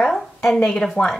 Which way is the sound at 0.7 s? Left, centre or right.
Centre.